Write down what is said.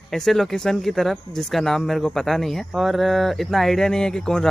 ऐसे लोकेशन की तरफ जिसका नाम मेरे को पता नहीं है और इतना आइडिया नहीं है कि कौन।